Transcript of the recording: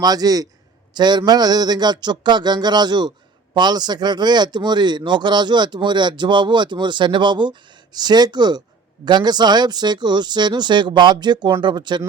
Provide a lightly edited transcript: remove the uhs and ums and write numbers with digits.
మాజీ చైర్మన్, అదేవిధంగా చుక్క గంగరాజు పాల సెక్రటరీ, అత్తిమూరి నూకరాజు, అత్తిమూరి అర్జుబాబు, అత్తిమూరి సన్నిబాబు, షేక్ గంగసాహెబ్, షేక్ హుస్సేను, షేక్ బాబ్జీ, కోండ్రపు చిన్న.